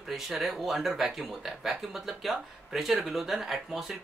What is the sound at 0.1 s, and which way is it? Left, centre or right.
Speech, centre.